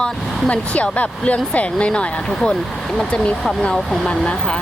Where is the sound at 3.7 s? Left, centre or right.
Centre.